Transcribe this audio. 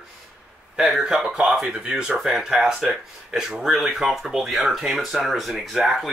Have your cup of coffee. The views are fantastic. It's really comfortable. The entertainment center is in exactly